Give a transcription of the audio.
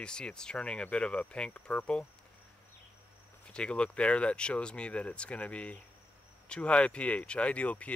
You see it's turning a bit of a pink purple. If you take a look there, that shows me that it's going to be too high a pH. Ideal pH.